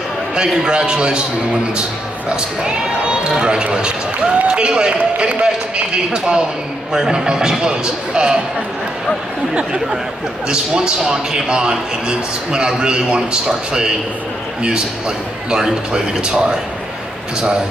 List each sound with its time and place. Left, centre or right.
0.3 s a man's voice: right
9.5 s a man's voice: right